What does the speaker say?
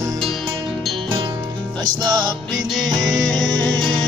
Taşlap meni.